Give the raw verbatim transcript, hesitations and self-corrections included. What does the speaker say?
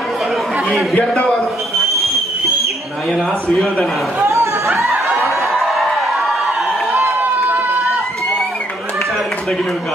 ఈ వ్యర్థవాద. నాయనా సుయోధన, విచారించదగినవి.